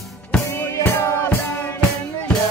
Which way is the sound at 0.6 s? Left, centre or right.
Left.